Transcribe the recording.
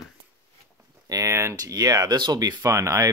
And yeah, this will be fun.